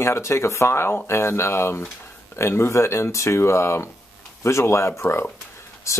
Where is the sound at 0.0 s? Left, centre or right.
Left.